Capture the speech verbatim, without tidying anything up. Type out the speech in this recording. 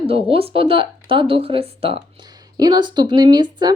До Господа та до Христа. І наступне місце.